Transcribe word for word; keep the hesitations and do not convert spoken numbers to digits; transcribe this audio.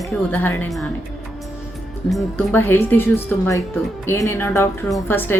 ಉದಾಹರಣೆ ನಾನೇ. ನಂಗೆ ತುಂಬ ಹೆಲ್ತ್ ಇಶ್ಯೂಸ್ ತುಂಬ ಇತ್ತು. ಏನೇನೋ ಡಾಕ್ಟ್ರು ಫಸ್ಟ್.